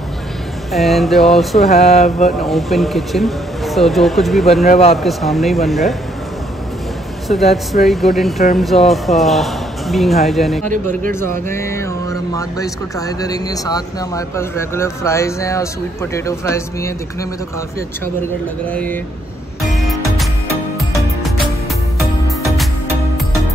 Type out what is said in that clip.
And they also have an open kitchen, so जो कुछ भी बन रहा है वो आपके सामने ही बन रहा है। So that's very good in terms of being hygienic. हमारे बर्गर्स आ गए हैं और हम्माद भाई इसको ट्राई करेंगे। साथ में हमारे पास रेगुलर फ्राइज़ हैं और sweet potato fries भी हैं। दिखने में तो काफ़ी अच्छा बर्गर लग रहा है ये।